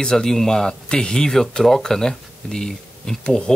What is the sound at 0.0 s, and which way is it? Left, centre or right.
Speech, centre.